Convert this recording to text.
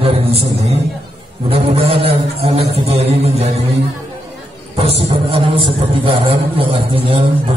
Dari di sini, mudah-mudahan anak kita ini menjadi bersifat anu seperti garam yang artinya.